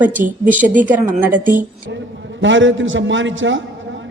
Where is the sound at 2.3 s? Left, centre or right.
Right.